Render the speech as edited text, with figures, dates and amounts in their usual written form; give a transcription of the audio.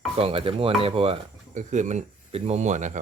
กล้องอาจจะมั่วเนี่ยเพราะว่าก็คือมันเป็นมั่วๆนะครับ